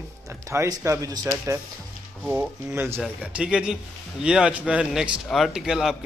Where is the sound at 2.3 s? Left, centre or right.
Right.